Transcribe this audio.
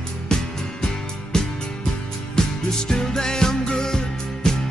You're still damn good.